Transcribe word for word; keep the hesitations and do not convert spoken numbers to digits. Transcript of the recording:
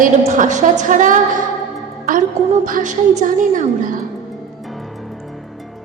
ভাষা ছাড়া আর কোনো ভাষাই জানে না ওরা।